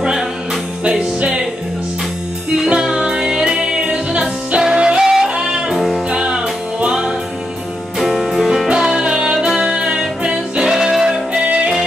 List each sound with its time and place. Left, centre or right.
0.8 s music: centre
2.7 s music: centre
4.2 s music: centre
8.0 s music: centre